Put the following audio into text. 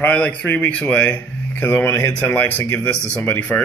Probably like 3 weeks away, because I want to hit 10 likes and give this to somebody first.